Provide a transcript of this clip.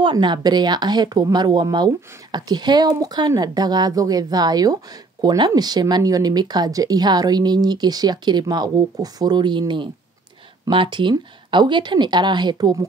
Na mbere ya ahetwo marũa mau, akĩheo mũkana ndagathoge thayũ kuona mĩcemanio nĩ mĩkanje iharo-inĩ nyingĩ cia kĩrĩma gũkũ bũrũri-inĩ. Martin augĩte nĩ arahetwo.